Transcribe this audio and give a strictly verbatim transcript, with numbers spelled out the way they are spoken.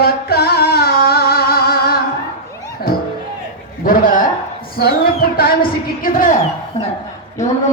ರೊಕ್ಕ. ಗುರುಗಳ, ಸ್ವಲ್ಪ ಟೈಮ್ ಸಿಕ್ಕಿದ್ರೆ ಇವನು.